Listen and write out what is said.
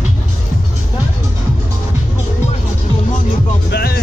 Pourquoi Gentilhomme n'est pas.